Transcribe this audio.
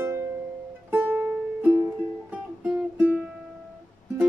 (no speech)